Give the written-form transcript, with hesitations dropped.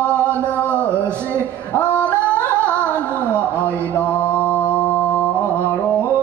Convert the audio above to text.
那西阿那那伊那。